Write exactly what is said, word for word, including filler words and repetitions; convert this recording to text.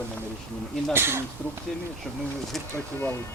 Рішеннями і нашими інструкціями, щоб ми відпрацювали.